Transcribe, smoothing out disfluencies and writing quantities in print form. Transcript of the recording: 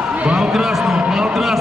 Балл красному, балл красному.